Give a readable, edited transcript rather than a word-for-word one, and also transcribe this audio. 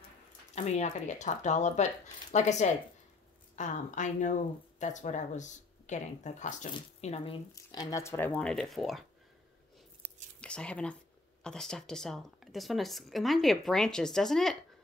I mean, you're not going to get top dollar, but like I said, I know that's what I was getting, the costume, you know what I mean? And that's what I wanted it for. Because I have enough other stuff to sell. This one is, it reminds me of branches, doesn't it?